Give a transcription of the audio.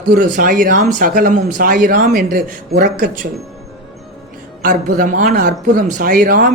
குரு சாயிராம், சகலமும் சாயிராம் என்று உறக்கச் சொல். அற்புதமான அற்புதம் சாயிராம்.